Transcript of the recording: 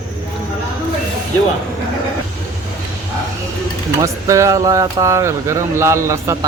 जेव्हा मस्त आला आता गरम लाल रस्सा.